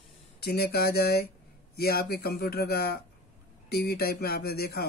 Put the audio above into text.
जिन्हें कहा जाए, ये आपके कंप्यूटर का टीवी टाइप में आपने देखा।